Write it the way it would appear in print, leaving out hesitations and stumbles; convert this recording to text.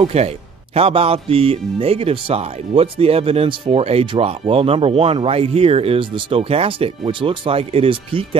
Okay, how about the negative side? What's the evidence for a drop? Well, number one right here is the stochastic, which looks like it is peaked